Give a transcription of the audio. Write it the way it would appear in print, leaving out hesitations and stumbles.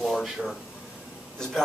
Large shirt. This